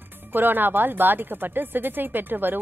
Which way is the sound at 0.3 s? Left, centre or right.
Right.